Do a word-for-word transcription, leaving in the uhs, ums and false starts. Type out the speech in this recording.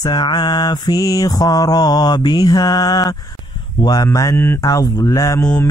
سعى في خرابها ومن أظلم.